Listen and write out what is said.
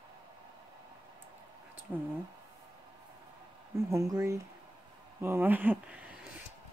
I don't know. I'm hungry. I don't know.